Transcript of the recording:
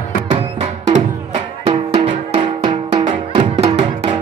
(no speech)